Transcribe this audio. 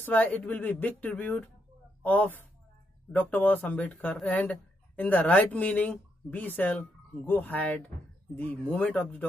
That's why it will be big tribute of Dr. Babasaheb Ambedkar, and in the right meaning we shall go ahead the movement of the